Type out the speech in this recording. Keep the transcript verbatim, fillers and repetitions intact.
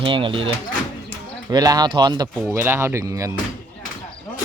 แห้งอะไรเลย เวลาเฮาถอนตะปูเวลาเฮาดึงกัน